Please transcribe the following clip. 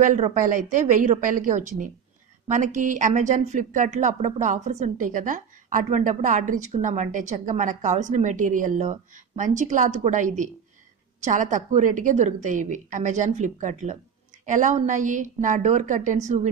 2000 రూపాయలు అయితే 1000 రూపాయలకే వచ్చినాయి. మనకి అమెజాన్ ఫ్లిప్కార్ట్లో అప్పుడప్పుడు ఆఫర్స్ ఉంటాయి కదా, అటువంటప్పుడు ఆర్డర్ ఇచ్చుకున్నామంటే చక్కగా మనకు కావాల్సిన మెటీరియల్లో మంచి క్లాత్ కూడా ఇది చాలా తక్కువ రేటుకే దొరుకుతాయి ఇవి అమెజాన్ ఫ్లిప్కార్ట్లో. ఎలా ఉన్నాయి నా డోర్ కర్టెన్స్?